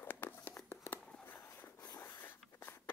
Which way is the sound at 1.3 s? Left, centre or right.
Left.